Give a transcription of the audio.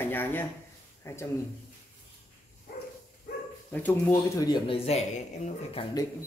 Cả nhà nhá, 200.000. Nói chung mua cái thời điểm này rẻ em nó phải khẳng định.